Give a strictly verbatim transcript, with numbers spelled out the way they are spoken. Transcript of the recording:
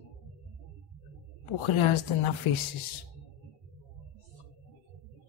που χρειάζεται να αφήσεις.